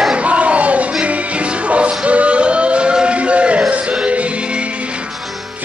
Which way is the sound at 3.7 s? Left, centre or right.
Right.